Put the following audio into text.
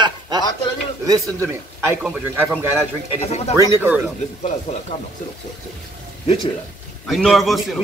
I'm telling you. Listen to me. I come for drink. I from Guyana, I drink anything. Bring the Corona. Listen, fellas, calm down. Sit down, sit down, sit down. Literally. I'm nervous, you know.